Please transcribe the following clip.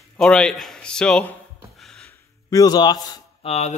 All right, so wheels off.